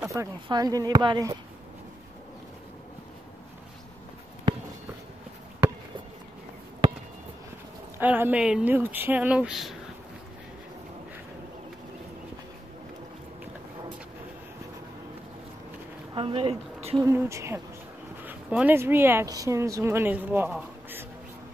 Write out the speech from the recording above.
If I can find anybody. And I made new channels. I made two new channels. One is reactions, one is vlogs.